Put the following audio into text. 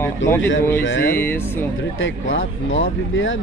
92, isso. 34 966.